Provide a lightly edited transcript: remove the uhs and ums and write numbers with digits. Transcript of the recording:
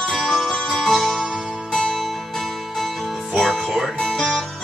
The 4 chord.